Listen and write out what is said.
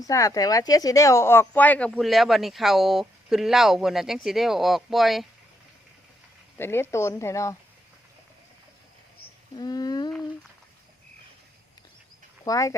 ทราบแต่ว่าเสียสิได้เอาออกปล่อยกับพุ่นแล้วบัดนี้เขาขึ้นเล่าพุ่นน่ะจังสิได้เอาออกปล่อย แต่เลียโตนแท้เนาะ ควาย